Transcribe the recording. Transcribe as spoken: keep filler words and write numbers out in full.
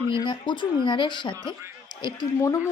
মিনার, উঁচু মিনারের সাথে একটি মনোমুগ্ধ।